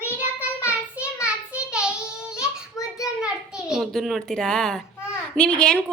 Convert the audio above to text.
Video call ಮಾಡಿಸಿ ಮಾಡಿಸಿ daily ಮುದ್ದು ನೋಡ್ತೀವಿ. ಮುದ್ದು ನೋಡ್ತೀರಾ? ನಿಮಗೇನು?